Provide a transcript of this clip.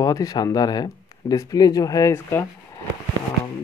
बहुत ही शानदार है। डिस्प्ले जो है इसका।